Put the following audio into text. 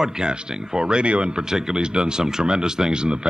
Broadcasting, for radio in particular, he's done some tremendous things in the past.